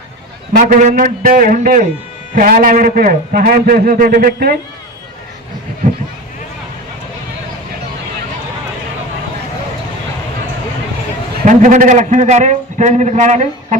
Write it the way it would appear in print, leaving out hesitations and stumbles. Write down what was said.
మాకు వెన్నంటే ఉండి చాలా వరకు సహాయం చేసినటువంటి వ్యక్తి. పంచమండిగ లక్ష్మి గారు స్టేజ్ మీదకి రావాలి.